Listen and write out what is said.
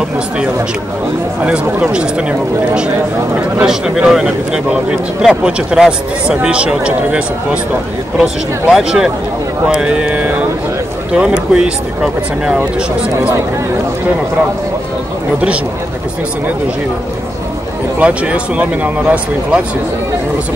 Je vaša, a ne zbog toga što se to nije moglo riješiti. Dakle, prosječna mirovina bi trebala biti, treba početi rast sa više od 40% prosječne plaće, koja je, to je omjer koji je isti kao kad sam ja otišao sa mjesta premijera. To je napravljeno neodrživo, dakle s tim se ne da živjeti. Jer plaće jesu nominalno rasle inflacijom, nego se